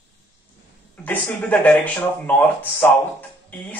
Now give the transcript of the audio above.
This will be the direction of north, south, east.